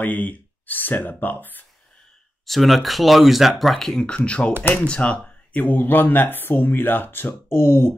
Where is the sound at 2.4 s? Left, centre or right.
Centre.